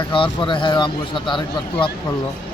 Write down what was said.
খাওয়ার পরে হ্যাঁ আমগোর সাথে আরেকবার তোয়াপ করলো।